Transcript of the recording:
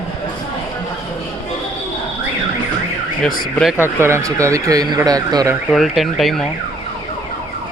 S, break ಹಾಕ್ತಾರೆ ಅನಿಸುತ್ತೆ, ಅದಕ್ಕೆ ಹಿಂದ್ಗಡೆ ಹಾಕ್ತವ್ರೆ. 12:10 ಟೈಮು.